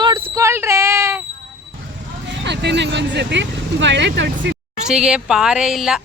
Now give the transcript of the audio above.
ತೋಡ್ಸ್ಕೊಳ್ರೆ. ಅತ್ತೆ, ನಂಗೊಂದ್ಸತಿ ಬಳೆ ತೊಡ್ಸಿ. ಖುಷಿಗೆ ಪಾರೇ ಇಲ್ಲ.